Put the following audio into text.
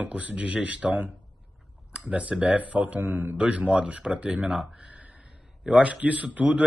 No curso de gestão da CBF, faltam 2 módulos para terminar. Eu acho que isso tudo.